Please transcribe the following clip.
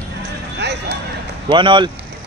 1-all.